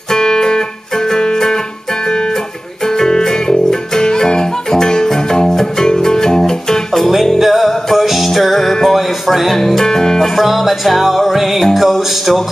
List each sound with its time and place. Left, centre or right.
0.1 s music: left
3.0 s music: centre
7.3 s music: centre
8.8 s a sound: centre
9.5 s music: centre
10.4 s music: centre